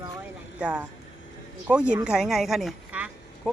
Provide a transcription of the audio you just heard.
100อะไร จ้า โคกหินขายไงคะนี่ คะ โคก